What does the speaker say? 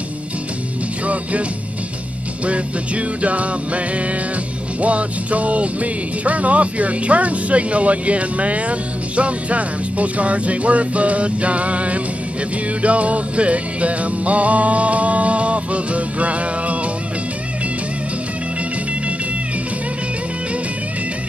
Trucking with the Judah man once told me, turn off your turn signal again, man. Sometimes postcards ain't worth a dime if you don't pick them off of the ground.